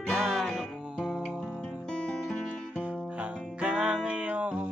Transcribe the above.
Mula noon hanggang ngayon.